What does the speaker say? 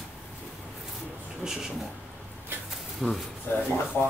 这个是什么？一个花。